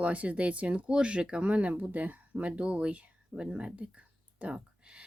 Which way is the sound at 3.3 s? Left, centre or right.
Right.